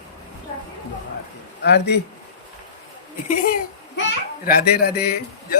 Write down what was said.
Aarti, Radhe Radhe.